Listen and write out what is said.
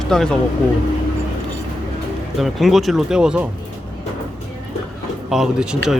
식당에서 먹고 그다음에 군것질로 때워서. 아, 근데 진짜.